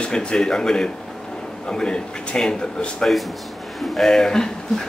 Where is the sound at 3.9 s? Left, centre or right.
Centre.